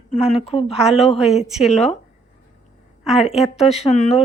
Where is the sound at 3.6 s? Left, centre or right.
Left.